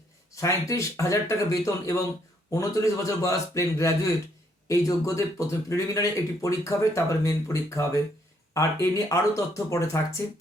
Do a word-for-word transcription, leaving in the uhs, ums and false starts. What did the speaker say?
সাঁত্রিশ হাজার টাকা বেতন এবং উনচল্লিশ বছর বয়স, প্লেন গ্র্যাজুয়েট। এই যোগ্যদের প্রথমে প্রিলিমিনারি একটি পরীক্ষা হবে, তারপর মেন পরীক্ষা হবে। আর এ নিয়ে আরও তথ্য পরে থাকছে।